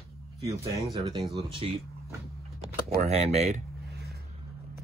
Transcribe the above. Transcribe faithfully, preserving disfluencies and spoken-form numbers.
A few things, everything's a little cheap or handmade.